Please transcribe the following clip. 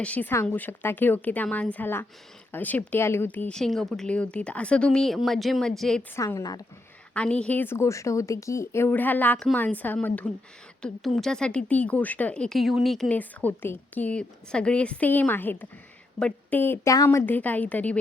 अशी सांगू शकता की ओके, त्या माणसाला शेपटी आली होती, शिंगं फुटली होती, असं तुम्ही मजेमजेत सांगणार. आणि हेच गोष्ट होते की एवढ्या लाख माणसामधून तुमच्यासाठी ती गोष्ट एक युनिकनेस होते की सगळे सेम आहेत, बट ते त्यामध्ये काहीतरी.